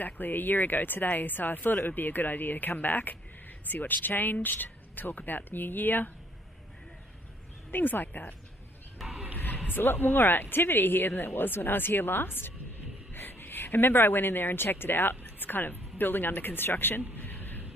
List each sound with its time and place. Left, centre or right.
0.0 s speech: left
7.7 s speech: left
8.9 s a sound: centre
9.7 s speech: left